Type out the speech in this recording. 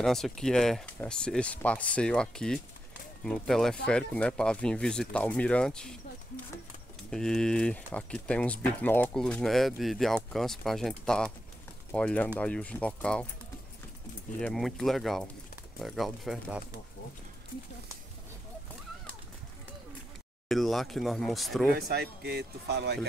Que é esse passeio aqui no teleférico, né, para vir visitar o mirante. E aqui tem uns binóculos, né, de alcance pra gente tá olhando aí os local. E é muito legal, legal de verdade. Ele lá que nós mostrou. Isso aí porque tu falou aí.